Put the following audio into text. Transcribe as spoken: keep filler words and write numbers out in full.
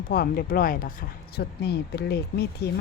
พร้อมเรียบร้อยแล้วค่ะ ชุดนี้เป็นเลขมีที่